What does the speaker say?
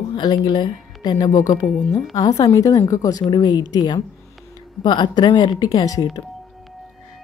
അല്ലെങ്കിൽ 10 എബോ ഒക്കെ പോകുന്നു. ആ സമയത്ത് നിങ്ങൾക്ക് കുറച്ചും കൂടി വെയിറ്റ് ചെയ്യാം. അപ്പോൾ അത്രയും ഇരട്ടി ക്യാഷ് കിട്ടും.